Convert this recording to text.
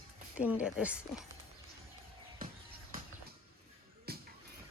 তিনটে ধরছি।